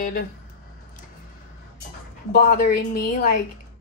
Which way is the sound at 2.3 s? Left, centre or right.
Left.